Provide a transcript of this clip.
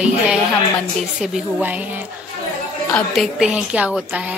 है, हम मंदिर से भी हुआ हैं, अब देखते हैं क्या होता है।